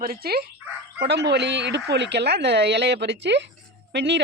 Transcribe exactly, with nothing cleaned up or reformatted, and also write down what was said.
பறித்து உடம்பு வலி, இடுப்பு வலிக்கெல்லாம் இந்த இலையை பறித்து வெந்நீர்.